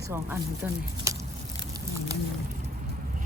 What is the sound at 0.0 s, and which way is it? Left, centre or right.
Speech, centre.